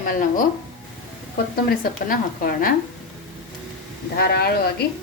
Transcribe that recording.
ಆಮೇಲೆ ನಾವು ಕೊತ್ತಂಬರಿ ಸೊಪ್ಪನ್ನು ಹಾಕೋಣ ಧಾರಾಳವಾಗಿ.